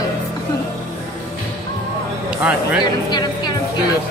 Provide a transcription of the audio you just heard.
All right, ready? I'm scared, I'm scared, I'm scared.